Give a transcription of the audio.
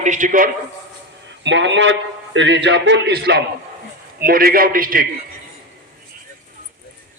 ডিস্ট্ৰিক্টৰ। Mohammad Rezaul Islam, Morigaon district.